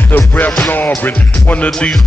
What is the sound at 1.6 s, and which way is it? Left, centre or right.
Music, centre.